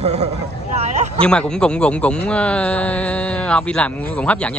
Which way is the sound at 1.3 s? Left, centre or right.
Centre.